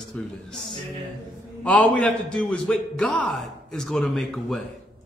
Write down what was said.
Through this. All we have to do is wait. God is going to make a way.